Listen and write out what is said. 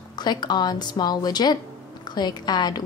Click on small widget, click add